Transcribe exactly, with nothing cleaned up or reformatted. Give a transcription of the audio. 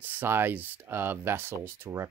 sized uh, vessels to represent.